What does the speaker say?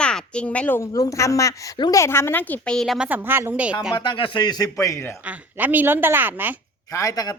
าดจริงไหมลุงลุงทำมาลุงเดชทำมาตั้งกี่ปีแล้วมาสัมภาษณ์ลุงเดชกัน ทำมาตั้งแต่40 ปีแล้ว อ่ะแล้วมีล้นตลาดไหม ขายตั้งแต่